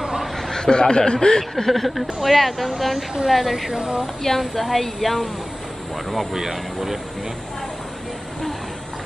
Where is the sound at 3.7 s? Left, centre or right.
Right.